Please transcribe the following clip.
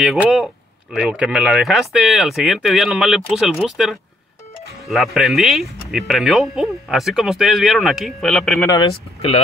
Llegó, le digo que me la dejaste, al siguiente día nomás le puse el booster, la prendí y prendió, pum, así como ustedes vieron aquí, fue la primera vez que le